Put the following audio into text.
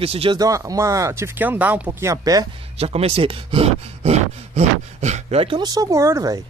Esses dias deu uma... Tive que andar um pouquinho a pé, já comecei. É que eu não sou gordo, velho.